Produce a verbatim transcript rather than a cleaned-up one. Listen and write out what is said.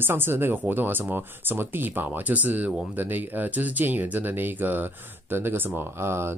上次的那个活动啊，什么什么地堡嘛，就是我们的那呃，就是剑影远征的那一个的那个什么呃。